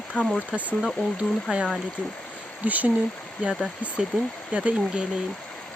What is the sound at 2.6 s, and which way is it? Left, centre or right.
Speech, right.